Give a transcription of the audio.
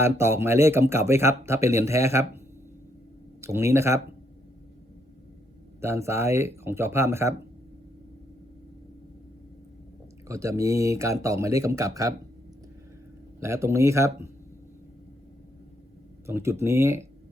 การตอกหมายเลขกำกับไว้ครับ ถ้าเป็นเหรียญแท้ครับ ตรงนี้นะครับ ด้านซ้ายของจอภาพนะครับ ก็จะมีการตอกหมายเลขกำกับครับ และตรงนี้ครับ ตรงจุดนี้